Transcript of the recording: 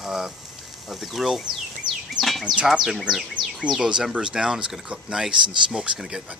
of the grill on top, and we're going to cool those embers down. It's going to cook nice, and the smoke's going to get a